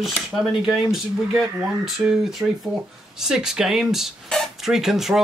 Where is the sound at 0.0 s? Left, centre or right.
Centre.